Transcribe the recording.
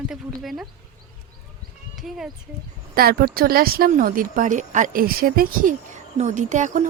ভুলবে না, ঠিক আছে। তারপর চলে আসলাম নদীর পাড়ে, আর এসে দেখি নদীতে এখন।